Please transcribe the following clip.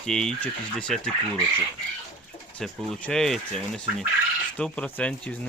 Яєчок із 10 курочок. Це виходить, вони сьогодні 100%.